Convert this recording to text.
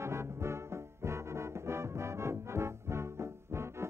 (no speech)